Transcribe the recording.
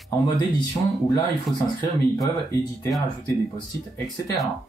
En mode édition, où là, il faut s'inscrire, mais ils peuvent éditer, rajouter des post-it, etc.